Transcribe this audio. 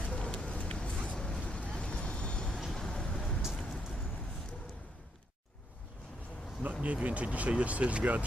No nie wiem, czy dzisiaj jest też wiatr.